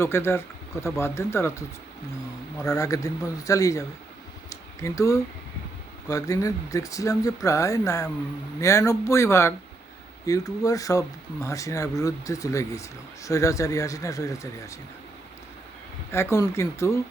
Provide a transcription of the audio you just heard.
লোকেদের কথা বাদ দেন, তারা তো মরার আগের দিন পর্যন্ত চালিয়ে যাবে। কিন্তু কয়েকদিনের দেখছিলাম যে প্রায় 99 ভাগ ইউটিউবার সব হাসিনার বিরুদ্ধে চলে গিয়েছিল, স্বৈরাচারী হাসিনা, স্বৈরাচারী হাসিনা। এখন কিন্তু